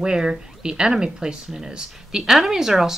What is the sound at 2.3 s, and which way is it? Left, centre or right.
Speech, centre.